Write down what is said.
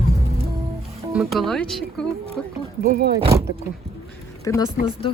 Миколайчику, ку-ку. Бувай, котику. Ти нас наздогнав.